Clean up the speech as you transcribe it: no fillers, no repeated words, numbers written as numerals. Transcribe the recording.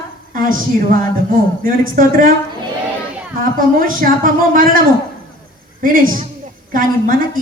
ఆశీర్వాదము. దేవునికి స్తోత్రం. పాపము, శాపము, మరణము ఫినిష్. కానీ మనకి.